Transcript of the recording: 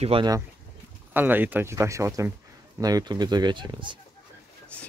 Ale i tak się o tym na YouTubie dowiecie, więc.